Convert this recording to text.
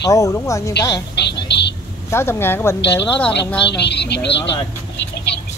Ồ đúng rồi, nhiêu cái hả? 600.000 cái bình đều của nó đó, Đồng Nai nè. Mình để nó đây.